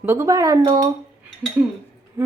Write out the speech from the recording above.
बघू बाळांनो.